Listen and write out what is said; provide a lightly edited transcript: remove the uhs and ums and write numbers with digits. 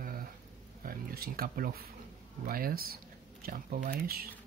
I'm using couple of wires, jumper wires.